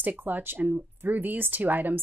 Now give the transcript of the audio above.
Clutch, and through these two items,